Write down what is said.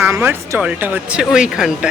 আমার স্টলটা হচ্ছে ওইখানটায়।